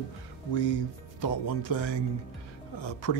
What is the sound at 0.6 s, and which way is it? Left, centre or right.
A man's voice, left.